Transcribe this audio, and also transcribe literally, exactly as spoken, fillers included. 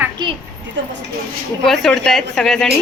उपवास सोडतायत सगळ्याजणी.